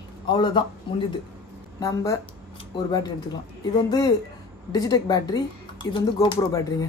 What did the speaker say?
அவ்வளோதான், முடிஞ்சுது. நம்ம ஒரு பேட்டரி எடுத்துக்கலாம். இது வந்து டிஜிடெக் பேட்டரி, இது வந்து கோப்ரோ பேட்டரிங்க.